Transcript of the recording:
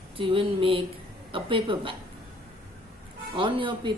to even make a paper bag. On your paper.